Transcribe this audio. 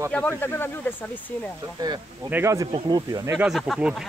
Ja volim da gledam ljude sa visine. Ne gazi po klupi, ne gazi po klupi.